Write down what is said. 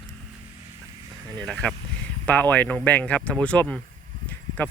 อันนี้แหละครับปลาอ้อยน้องแบงครับท่านผู้ชม กับ